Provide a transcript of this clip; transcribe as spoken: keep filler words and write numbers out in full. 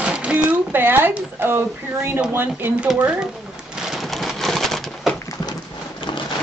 Two bags of Purina One Indoor.